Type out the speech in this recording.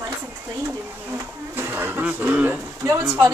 Nice and clean in here. You know what's funny?